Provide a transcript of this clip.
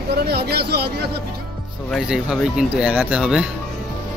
So guys, এইভাবেই কিন্তু এগাতে হবে।